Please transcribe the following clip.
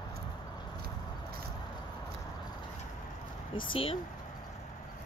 You see him?